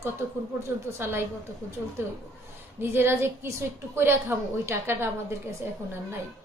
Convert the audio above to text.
কতক্ষণ পর্যন্ত চালাইব, ততক্ষণ চলতে হইব। নিজেরা যে কিছু একটু কইরা খাবো, ওই টাকাটা আমাদের কাছে এখন আর নাই।